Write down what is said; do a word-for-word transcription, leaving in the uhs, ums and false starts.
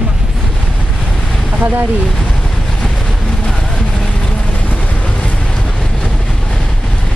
A padaria.